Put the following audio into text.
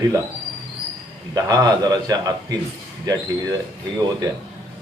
10,000च्या आतील ज्या ठेवी होत्या.